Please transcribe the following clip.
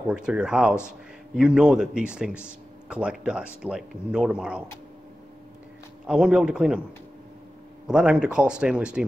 Work through your house, you know that these things collect dust like no tomorrow. I want to be able to clean them without having to call Stanley Steam.